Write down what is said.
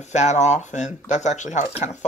Fat off, and that's actually how it kind of